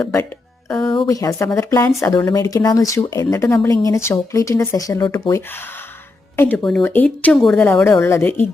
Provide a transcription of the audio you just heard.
But we have some other plans, അതുകൊണ്ട് മേടിക്കണ്ടെന്ന് വെച്ചു. എന്നിട്ട് നമ്മളിങ്ങനെ ചോക്ലേറ്റിന്റെ സെഷനിലോട്ട് പോയി. എന്റെ പൊന്നു, ഏറ്റവും കൂടുതൽ അവിടെ ഉള്ളത് ഈ